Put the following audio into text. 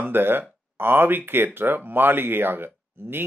அந்த ஆவிக்கேற்ற மாளிகையாக.